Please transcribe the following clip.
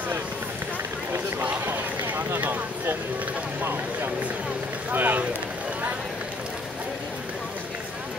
就是把它保持它那种风貌这样子，对啊。